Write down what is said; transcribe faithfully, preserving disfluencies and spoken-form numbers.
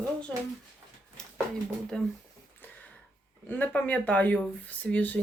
Ложу і буде. Не пам'ятаю, в свіжий.